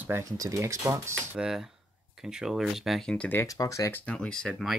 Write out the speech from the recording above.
Back into the Xbox. The controller is back into the Xbox. I accidentally said my